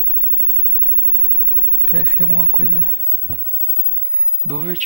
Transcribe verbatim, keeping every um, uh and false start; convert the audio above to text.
Parece que é alguma coisa do